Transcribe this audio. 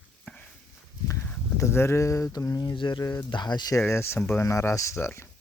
आता जर तुम्ही 10 शेळ्या सांभाळणार असाल.